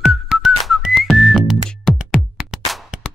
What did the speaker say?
(no speech)